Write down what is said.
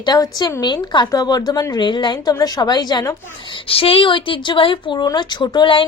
এটা হচ্ছে main Katwa Bardhaman rail line, তোমরা সবাই জানো। সেই ঐতিহ্যবাহী পুরনো ছোট লাইন।